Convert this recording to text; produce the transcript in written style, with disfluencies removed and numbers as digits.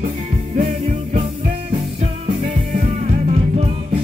Then you'll come back someday. I have my fun.